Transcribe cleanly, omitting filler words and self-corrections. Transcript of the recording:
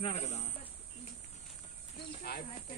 కదా.